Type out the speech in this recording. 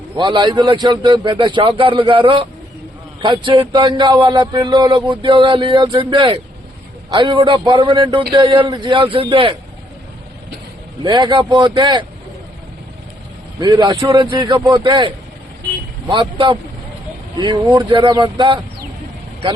వాళ్ళ 5 లక్షలతో పెద్ద షావుకారులు గారు. ఖచ్చితంగా వాళ్ళ పిల్లలకు ఉద్యోగాలు ఇవ్వాల్సిందే, అవి కూడా పర్మనెంట్ ఉద్యోగాలు చేయాల్సిందే. లేకపోతే మీరు అష్యూరెన్స్ ఇవ్వకపోతే మొత్తం ఈ ఊరు జనమంతా.